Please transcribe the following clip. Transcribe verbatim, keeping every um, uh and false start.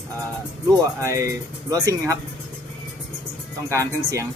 รั่วไอ้รั้วซิ่งนะครับ ต้องการเครื่องเสียง